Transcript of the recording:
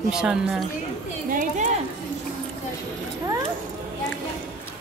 Anne. Neydi? Ha?